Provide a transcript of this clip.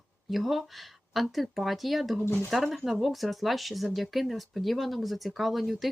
Його антипатія до гуманітарних наук зросла ще завдяки несподіваному зацікавленню тих.